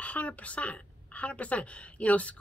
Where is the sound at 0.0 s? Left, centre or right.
Left.